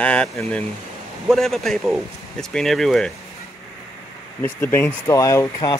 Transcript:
That and then whatever, people. It's been everywhere. Mr. Bean style car.